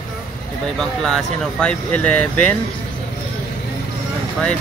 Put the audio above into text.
Iba-ibang klase, no? 511.